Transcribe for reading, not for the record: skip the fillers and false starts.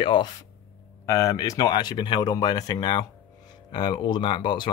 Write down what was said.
Off. It's not actually been held on by anything now. All the mounting bolts are